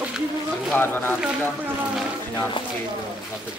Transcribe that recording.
Druhá dvanáctka, to znamená od 13 do 20.